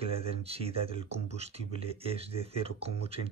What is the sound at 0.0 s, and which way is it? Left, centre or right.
Speech, centre.